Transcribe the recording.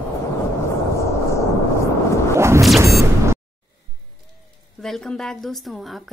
Welcome back दोस्तों, आपका।